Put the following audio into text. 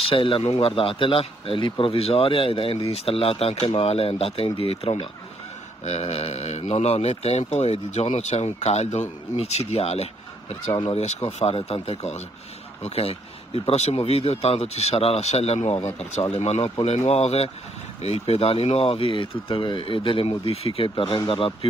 Sella non guardatela, è lì provvisoria ed è installata anche male, è andata indietro, ma non ho né tempo e di giorno c'è un caldo micidiale, perciò non riesco a fare tante cose. Ok, il prossimo video tanto ci sarà la sella nuova, perciò le manopole nuove, i pedali nuovi e tutte e delle modifiche per renderla più.